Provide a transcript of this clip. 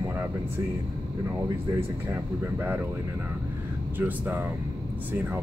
What I've been seeing, you know, all these days in camp, we've been battling and just seeing how